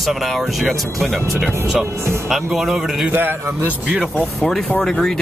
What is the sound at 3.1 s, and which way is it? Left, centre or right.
Speech, right.